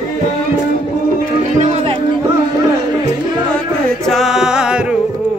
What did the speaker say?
Charu.